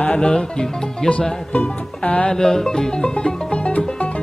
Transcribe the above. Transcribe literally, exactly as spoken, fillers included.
I love you, yes I do, I love you.